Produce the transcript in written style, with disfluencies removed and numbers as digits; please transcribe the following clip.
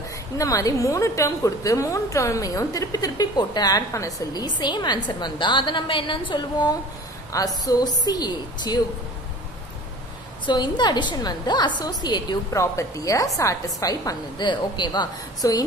இந்த மாதிரி மூணு டேர்ம் கொடுத்து மூணு டேர்மையும் திருப்பி திருப்பி போட்டு ஆட் பண்ண சொல்லி சேம் ஆன்சர் வந்தா அதை நம்ம என்னன்னு சொல்லுவோம்? அசோசியேட்டிவ். ஸோ இந்த அடிஷன் வந்து அசோசியேட்டிவ் ப்ராப்பர்ட்டியை சாட்டிஸ்ஃபை பண்ணுது. ஓகேவா? ஸோ.